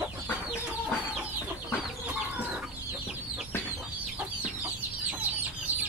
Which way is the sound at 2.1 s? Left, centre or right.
Centre.